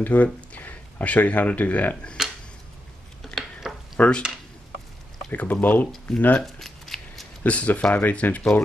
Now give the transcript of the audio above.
Into it. I'll show you how to do that. First, pick up a bolt nut. This is a 5/8 inch bolt.